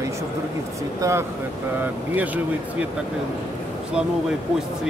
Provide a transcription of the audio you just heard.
Еще в других цветах. Это бежевый цвет, такая слоновая кость цвет.